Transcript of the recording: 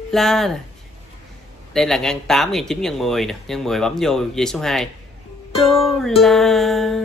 La nè. Đây là ngăn 8, ngăn 9, ngăn 10 nè. Ngăn 10 bấm vô dây số 2. Đô la.